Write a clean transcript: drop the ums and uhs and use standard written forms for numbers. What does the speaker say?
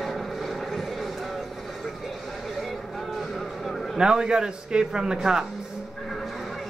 Now we got to escape from the cops.